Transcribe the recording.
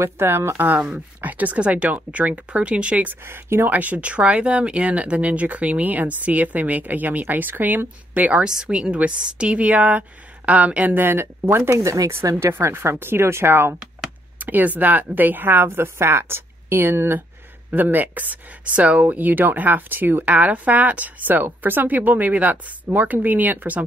With them, just because I don't drink protein shakes, you know, I should try them in the Ninja Creami and see if they make a yummy ice cream. They are sweetened with stevia. And then one thing that makes them different from KetoChow is that they have the fat in the mix, so you don't have to add a fat. So for some people, maybe that's more convenient. For some